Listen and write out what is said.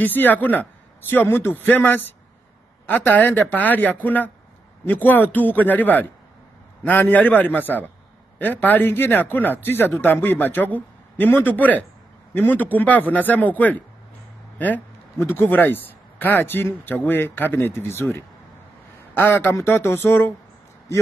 Kisii hakuna, sio mtu famous, hata aende pahali hakuna, ni kwao tu huko Nyaribari na ni Nyaribari Masaba. Pahali ingine hakuna. Sisi hatutambui Machogu, ni mtu bure, ni mtu kumbavu, nasema ukweli. Mtukufu Rais, kaa chini, chague cabinet vizuri. Aka kamtoto Osoro.